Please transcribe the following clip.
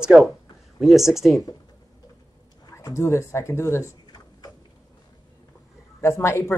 Let's go. We need a 16. I can do this. I can do this. That's my 8%